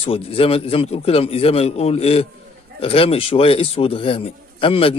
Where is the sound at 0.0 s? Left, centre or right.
Left.